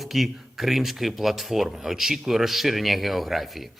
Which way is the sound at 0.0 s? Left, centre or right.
Centre.